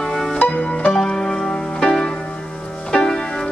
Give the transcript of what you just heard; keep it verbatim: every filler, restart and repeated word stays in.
(no speech)